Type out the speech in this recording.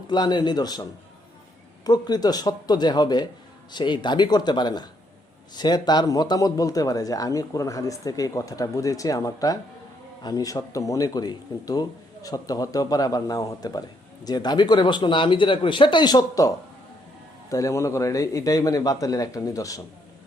বুতলানের নিদর্শন। প্রকৃত সত্য যে হবে সে এই দাবি করতে পারে না, সে তার মতামত বলতে পারে যে আমি কোরআন হাদিস থেকে এই কথাটা বুঝেছি, আমারটা আমি সত্য মনে করি, কিন্তু সত্য হতেও পারে আবার নাও হতে পারে। যে দাবি করে বসলো না আমি যেটা করি সেটাই সত্য, তাহলে মনে করো এটাই মানে বাতিলের একটা নিদর্শন।